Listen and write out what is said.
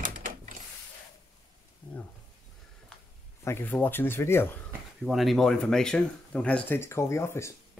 Now, thank you for watching this video. If you want any more information, don't hesitate to call the office.